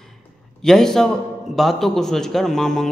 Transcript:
यही सब बातों को सोचकर माँ।